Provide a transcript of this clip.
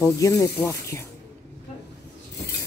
Обалденные плавки.